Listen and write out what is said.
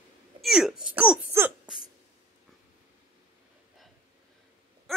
Yeah, school sucks.